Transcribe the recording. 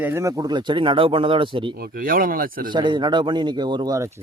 எதுவுமே கொடுக்கல, செடி நடவு பண்ணதோட சரி. ஓகே, எவ்வளோ நாள் ஆச்சு சார்? செடி நடவு பண்ணி இன்னைக்கு ஒரு வாரம் ஆச்சு.